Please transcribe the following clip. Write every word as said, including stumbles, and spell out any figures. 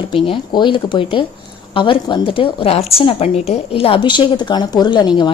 இருப்பீங்க. கோயிலுக்கு போயிட்டு அவருக்கு வந்துட்டு ஒரு அர்ச்சனை பண்ணிட்டு, இல்லை அபிஷேகத்துக்கான பொருளை நீங்கள்.